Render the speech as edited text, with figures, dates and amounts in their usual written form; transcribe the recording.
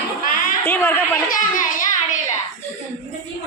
Team ஒர்க்காக பண்ண. ஏன் அடையல?